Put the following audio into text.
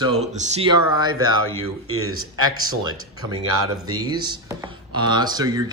So the CRI value is excellent coming out of these. So you're